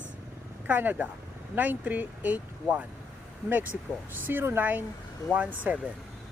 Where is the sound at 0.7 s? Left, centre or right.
Right.